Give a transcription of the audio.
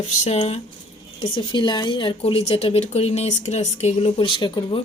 ব্যবসা কিছু ফিলাই আর কলিজাটা বের করি না আজকে এগুলো পরিষ্কার করব।